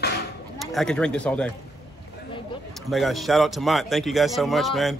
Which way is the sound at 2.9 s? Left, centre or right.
Centre.